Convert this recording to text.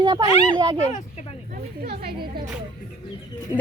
না, পানি নিলে আগে।